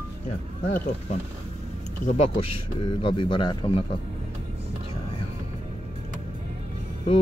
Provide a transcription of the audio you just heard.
Ja, hát ott van. Ez a Bakos Gabi barátomnak a kutyája.